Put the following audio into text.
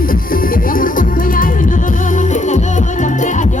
เดี๋ยวคุณพยายเนอมันเป็นเลยจำแต่อันย